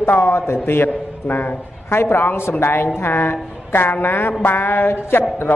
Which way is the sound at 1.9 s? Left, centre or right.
Left.